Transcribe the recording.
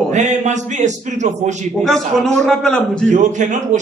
There must be a spirit of worship O ka se kgone go rapela Modimo. You cannot worship.